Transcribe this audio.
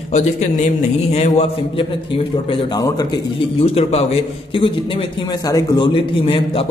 और जिसके नेम नहीं है वो आप सिंपली अपने थीम स्टोर पे जो डाउनलोड करके इजीली यूज कर पाओगे, क्योंकि जितने भी थीम है सारे ग्लोबली थीम है, तो आपको।